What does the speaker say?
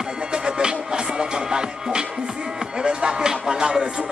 Hay gente que te busca solo por talento. Y sí, es verdad que la palabra es una.